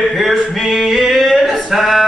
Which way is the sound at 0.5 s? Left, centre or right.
Centre.